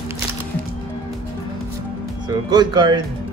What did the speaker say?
So, code card.